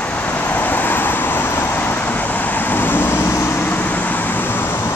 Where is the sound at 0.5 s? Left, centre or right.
Left.